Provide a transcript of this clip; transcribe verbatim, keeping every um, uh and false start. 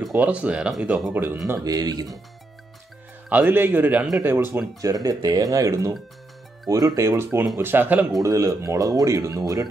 കുറച്ച് നേരം ഇതൊക്കെ കൂടി ഒന്ന് വേവിക്കുന്നു. അതിലേക്ക് ഒരു രണ്ട് ടേബിൾ സ്പൂൺ ചിരണ്ടിയ തേങ്ങ ഇടുന്നു. ഒരു ടേബിൾ സ്പൂണും ഒരു ശകലം കൂടുതൽ മുളക് പൊടി ഇടുന്നു. ഒരു